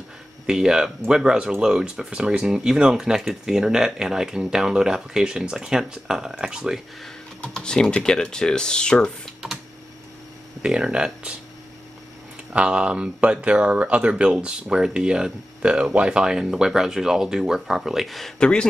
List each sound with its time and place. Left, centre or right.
0.5 s speech: centre
7.4 s speech: centre
10.6 s speech: centre
12.5 s speech: centre
18.4 s speech: centre